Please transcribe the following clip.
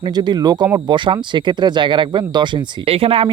আপনি যদি লো কমোড বসান সেক্ষেত্রে জায়গা রাখবেন 10 ইঞ্চি। এখানে আমি